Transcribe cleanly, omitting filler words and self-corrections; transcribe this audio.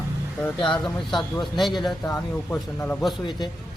तर त्या अर्जामध्ये 7 दिवस नाही गेलं तर आम्ही उपोषणाला बसू इथे.